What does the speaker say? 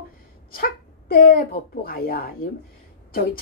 착대 법복하야. 저기.